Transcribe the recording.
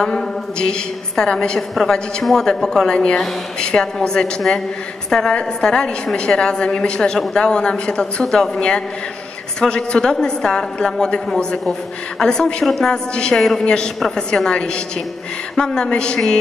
Dziś staramy się wprowadzić młode pokolenie w świat muzyczny. Staraliśmy się razem i myślę, że udało nam się to cudownie stworzyć cudowny start dla młodych muzyków. Ale są wśród nas dzisiaj również profesjonaliści. Mam na myśli